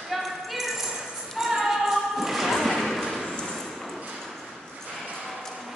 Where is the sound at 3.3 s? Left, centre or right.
Centre.